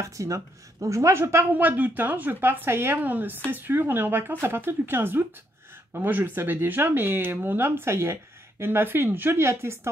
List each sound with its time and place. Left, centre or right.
0.0 s speech: right